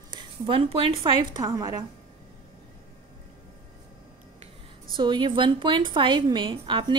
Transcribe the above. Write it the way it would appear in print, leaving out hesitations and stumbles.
1.5 था हमारा। सो ये 1.5 में आपने